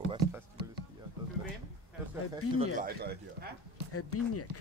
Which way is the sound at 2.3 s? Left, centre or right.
Centre.